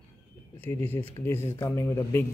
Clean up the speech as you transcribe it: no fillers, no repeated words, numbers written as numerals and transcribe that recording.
See, this is coming with a big